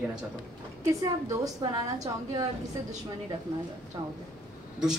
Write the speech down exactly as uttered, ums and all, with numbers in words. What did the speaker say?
कहना चाहता हूँ। किसे आप दोस्त बनाना चाहोगे और किसे दुश्मनी रखना चाहोगे?